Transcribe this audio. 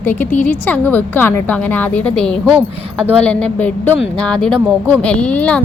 തിരിച്ചങ്ങ് വെക്കുകയാണ് കേട്ടോ. അങ്ങനെ ആദിയുടെ ദേഹവും അതുപോലെ തന്നെ ബെഡും ആദിയുടെ മുഖവും എല്ലാം.